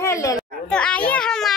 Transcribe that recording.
तो आइए हम।